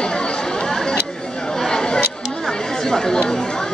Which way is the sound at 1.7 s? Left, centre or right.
Left.